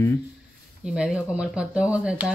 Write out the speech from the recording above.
Y me dijo, como el patojo se está